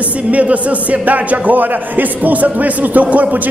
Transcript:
Esse medo, essa ansiedade agora, expulsa a doença do teu corpo, diga.